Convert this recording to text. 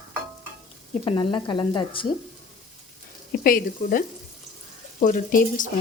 இப்போ நல்லா கலந்தாச்சு. இப்போ இது கூட ஒரு டேபிள் ஸ்பூன்.